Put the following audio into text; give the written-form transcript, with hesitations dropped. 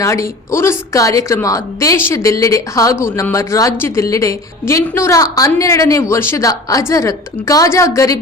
ನಾಡಿ ಉರುಸ್ ಕಾರ್ಯಕ್ರಮ ದೇಶದೆಲ್ಲೆಡೆ ಹಾಗೂ ನಮ್ಮ ರಾಜ್ಯದೆಲ್ಲೆಡೆ 812ನೇ ವರ್ಷದ ಹಜರತ್ ಗಾಜಾ ಗರೀಬ್.